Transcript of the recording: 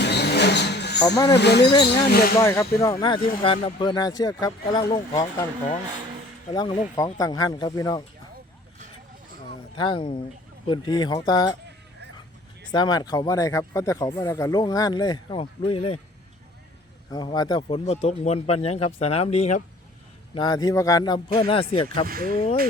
เข้ามาในบริเวณงานเรียบร้อยครับพี่น้องหน้าที่ว่าการอำเภอนาเชือกครับกำลังลงของตั้งของ กำลังลงของตั้งหันครับพี่น้อง ทางพื้นที่ของตา สามารถเข้ามาได้ครับก็จะเข้ามาแล้วก็ลงงานเลยเอาลุยเลย เอาว่าแต่ฝนบ่ตกมวนปันหยังครับสนามดีครับ หน้าที่ว่าการอำเภอนาเสียกครับโอ้ย